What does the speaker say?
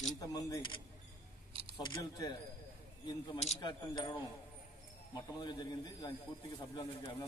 ఇంతమంది సభ్యులచే ఇంత మంచి కార్యక్రమం జరగడం మొట్టమొదటిగా జరిగింది. దానికి పూర్తిగా సభ్యులందరికీ అభినందనలు.